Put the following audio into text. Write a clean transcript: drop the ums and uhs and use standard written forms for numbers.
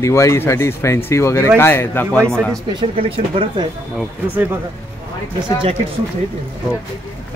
दिवाळीसाठी फॅन्सी वगैरे काय आहे, दाखवा मला. दिवाळीसाठी स्पेशल कलेक्शन बरंच आहे. जसं हे बघा, जसं जॅकेट सूट आहे ते.